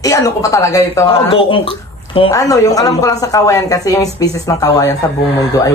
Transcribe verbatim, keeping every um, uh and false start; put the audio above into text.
Eh, ano ko pa talaga ito, ha? Oo, go kung... kung Ano, yung alam ko lang sa kawayan kasi yung species ng kawayan sa buong mundo ay